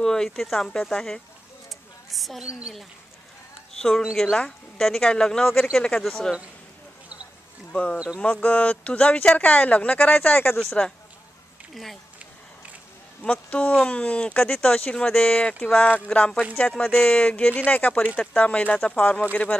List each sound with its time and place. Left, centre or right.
0.0 s speech: centre
1.7 s a sound: centre
4.0 s speech: centre
7.7 s speech: left
11.7 s speech: centre
13.2 s speech: centre
16.8 s speech: centre
17.2 s speech: left